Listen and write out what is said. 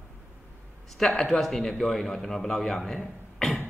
Stack address နေနဲ့ပြောရင်တော့ကျွန်တော်ဘယ်လောက်ရမလဲ။